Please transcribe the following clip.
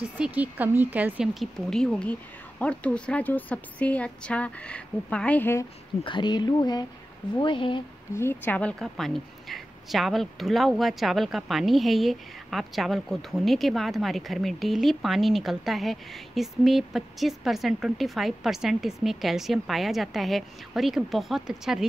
जिससे कि कमी कैल्शियम की पूरी होगी। और दूसरा जो सबसे अच्छा उपाय है, घरेलू है, वो है ये चावल का पानी। चावल धुला हुआ चावल का पानी है ये। आप चावल को धोने के बाद हमारे घर में डेली पानी निकलता है, इसमें 25% 25% इसमें कैल्शियम पाया जाता है और एक बहुत अच्छा।